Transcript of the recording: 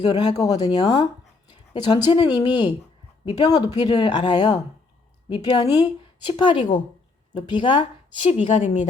비교를 할 거거든요. 근데 전체는 이미 밑변과 높이를 알아요. 밑변이 18이고 높이가 12가 됩니다.